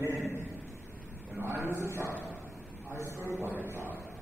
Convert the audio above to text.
When I was a child, I spoke like a child.